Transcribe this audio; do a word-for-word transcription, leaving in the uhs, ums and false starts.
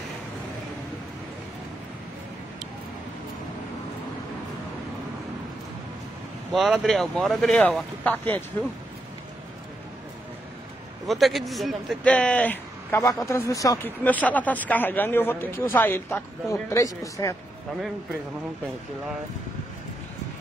Bora, Adriel, bora, Adriel. Aqui tá quente, viu? Eu vou ter que des... é, acabar com a transmissão aqui, que meu celular tá descarregando e eu vou ter que usar ele. Tá com três por cento. Da mesma empresa, mas não tem. Aqui lá.